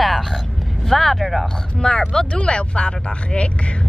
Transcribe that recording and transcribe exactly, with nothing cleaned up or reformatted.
Vandaag Vaderdag. Maar wat doen wij op Vaderdag, Rick?